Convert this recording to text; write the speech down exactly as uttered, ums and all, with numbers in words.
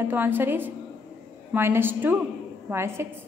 तो answer is minus two by six.